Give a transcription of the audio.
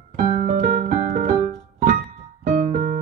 (no speech)